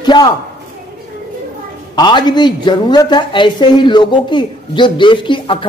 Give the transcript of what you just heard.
क्या आज भी जरूरत है ऐसे ही लोगों की जो देश की अखंडता?